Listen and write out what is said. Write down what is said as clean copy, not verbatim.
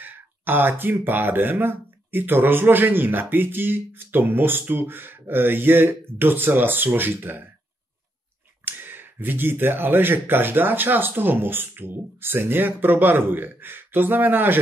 A tím pádem i to rozložení napětí v tom mostu je docela složité. Vidíte ale, že každá část toho mostu se nějak probarvuje. To znamená, že